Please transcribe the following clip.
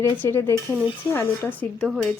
নেড়ে চেড়ে দেখে নিচ্ছি আলুটা সিদ্ধ হয়েছে।